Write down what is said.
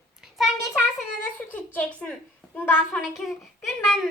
Sen geçen sene de süt içeceksin. Bundan sonraki gün ben.